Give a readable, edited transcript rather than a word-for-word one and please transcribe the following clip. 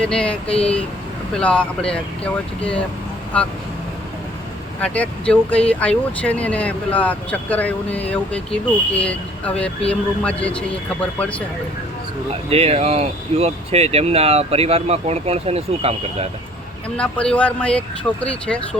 એને કંઈ પેલા આપણે કહેવાય છે કે આ અટેક જેવું કંઈ આવ્યું છે ને એને પેલા ચક્કર આવ્યું ને એવું કંઈ કીધું કે હવે પીએમ રૂમમાં જે છે એ ખબર પડશે આપણે. જે યુવક છે તેમના પરિવારમાં કોણ કોણ છે અને શું કામ કરતા હતા? એમના પરિવારમાં એક છોકરી છે.